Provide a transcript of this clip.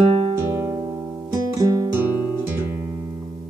(no speech)